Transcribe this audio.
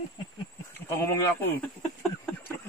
Kau ngomongin aku.